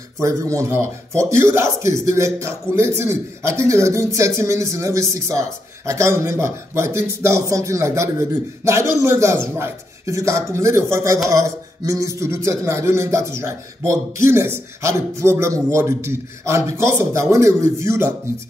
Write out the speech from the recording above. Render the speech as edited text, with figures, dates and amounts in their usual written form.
For every 1 hour. For Hilda's case, they were calculating it. I think they were doing 30 minutes in every 6 hours. I can't remember, but I think that was something like that they were doing. Now, I don't know if that's right. If you can accumulate your 5 hours minutes to do 30 minutes, I don't know if that is right. But Guinness had a problem with what they did. And because of that, when they reviewed it,